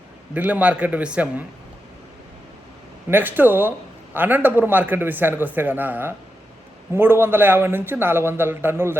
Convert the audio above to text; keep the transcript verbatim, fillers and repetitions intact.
Delhi market విషయం. Next Anantapur market విషయానికి వస్తే కనుక మూడు వందల యాభై నుంచి నాలుగు వందల టన్నుల.